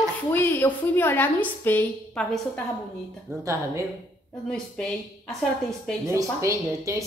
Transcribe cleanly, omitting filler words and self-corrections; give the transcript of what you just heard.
Eu fui me olhar no espelho pra ver se eu tava bonita. Não tava mesmo? Eu no espelho. A senhora tem espelho no seu quarto? Espelho, eu tenho.